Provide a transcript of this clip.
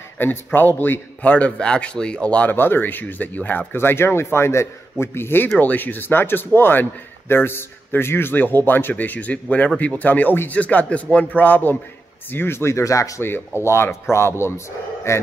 And it's probably part of actually a lot of other issues that you have. Because I generally find that with behavioral issues, it's not just one. There's usually a whole bunch of issues. Whenever people tell me, oh, he's just got this one problem, it's usually there's actually a lot of problems. And